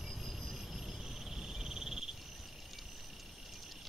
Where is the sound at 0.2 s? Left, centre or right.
Centre.